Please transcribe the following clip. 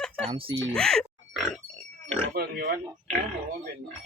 สามสี่ เบิ่งอยู่ว่าหมูมันเป็น